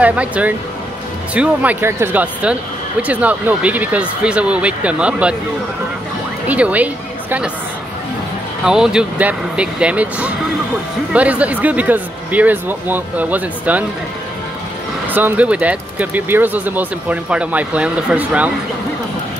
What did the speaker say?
Alright, my turn. Two of my characters got stunned, which is not no biggie because Frieza will wake them up, but either way, it's kind of... I won't do that big damage. But it's good because Beerus wasn't stunned. So I'm good with that, because Beerus was the most important part of my plan in the first round.